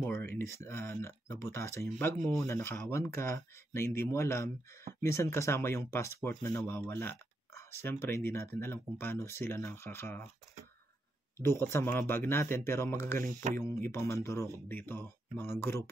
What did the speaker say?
Or nabutasan yung bag mo, nanakawan ka, na hindi mo alam, minsan kasama yung passport na nawawala. Siyempre, hindi natin alam kung paano sila nakakadukot sa mga bag natin, pero magagaling po yung ibang mandurukot dito, mga group.